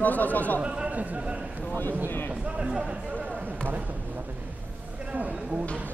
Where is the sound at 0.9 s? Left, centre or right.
Right.